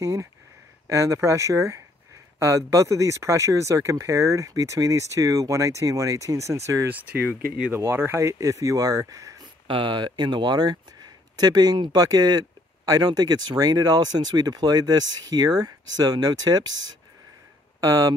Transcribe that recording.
And the pressure. Both of these pressures are compared between these two 119, 118 sensors to get you the water height if you are in the water. Tipping bucket, I don't think it's rained at all since we deployed this here, so no tips.